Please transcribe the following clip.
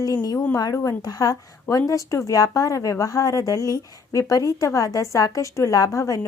ನೀವು ಮಾಡುವಂತಹ ಒಂದಷ್ಟು ವ್ಯಾಪಾರ ವ್ಯವಹಾರದಲ್ಲಿ ವಿಪರೀತವಾದ ಸಾಕಷ್ಟು ಲಾಭವನ್ನು.